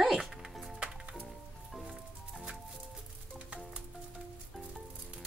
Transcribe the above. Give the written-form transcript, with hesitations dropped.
Great.